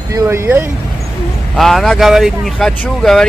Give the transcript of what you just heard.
Купила ей, а она говорит, не хочу, говорит.